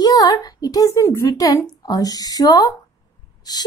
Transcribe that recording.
Here it has been written a sh.